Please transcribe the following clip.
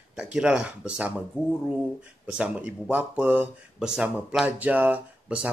Tak kiralah bersama guru, bersama ibu bapa, bersama pelajar, bersama